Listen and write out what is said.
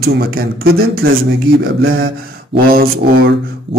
To مكان couldn't لازم أجيب قبلها was or.